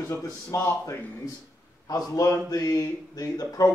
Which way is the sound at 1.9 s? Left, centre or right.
Left.